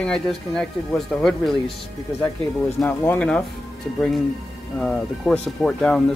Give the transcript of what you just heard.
Thing I disconnected was the hood release because that cable is not long enough to bring the core support down.